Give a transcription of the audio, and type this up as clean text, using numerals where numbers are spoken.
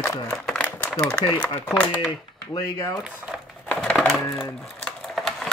The Okoye leg out, and.